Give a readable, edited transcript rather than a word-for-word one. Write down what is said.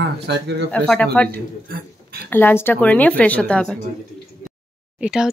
ফটাফট লাঞ্চটা করে নিয়ে ফ্রেশ হতে হবে। এটা।